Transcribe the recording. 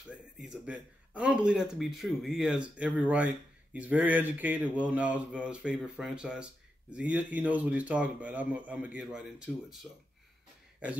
Fan. He's a bit. I don't believe that to be true. He has every right. He's very educated, well knowledgeable about his favorite franchise. He knows what he's talking about. I'm gonna get right into it. So, as